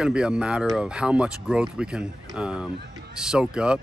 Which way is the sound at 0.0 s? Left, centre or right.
Centre.